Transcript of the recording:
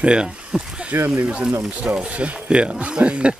Yeah. Germany was a non-starter. Yeah. Spain.